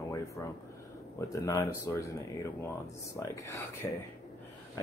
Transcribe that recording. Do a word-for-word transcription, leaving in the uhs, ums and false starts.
Away from. With the Nine of Swords and the Eight of Wands, it's like, okay.